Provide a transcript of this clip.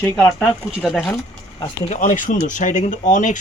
সেই কালারটা কুচিটা দেখান কাছ থেকে, অনেক সুন্দর শাড়িটা কিন্তু অনেক।